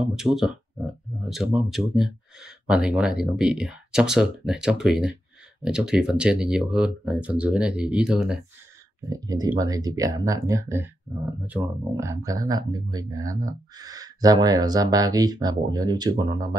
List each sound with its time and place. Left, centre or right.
0.0 s speech: centre
9.1 s speech: centre